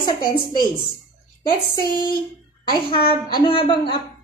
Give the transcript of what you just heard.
Sa tens place. Let's say, I have, ano nga bang